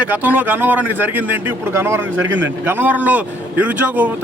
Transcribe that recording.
గతంలో గన్నవరానికి జరిగిందేంటి, ఇప్పుడు గన్నవరానికి జరిగిందేంటి? గన్నవరంలో నిరుద్యోగ.